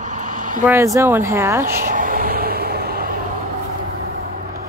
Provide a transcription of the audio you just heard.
Bryozoan hash.